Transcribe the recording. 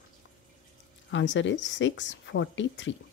Answer is 643.